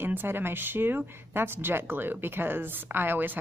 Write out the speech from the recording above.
Inside of my shoe, that's jet glue because I always have